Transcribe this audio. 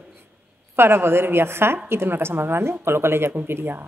Para poder viajar y tener una casa más grande, con lo cual ella cumpliría.